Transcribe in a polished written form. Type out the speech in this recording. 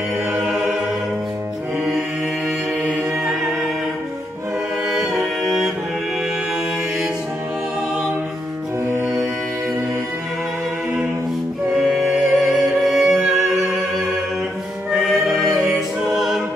Kyrie eleison.